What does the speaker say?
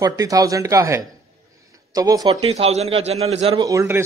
40,000 का है, तो वो 40,000 का general reserve old.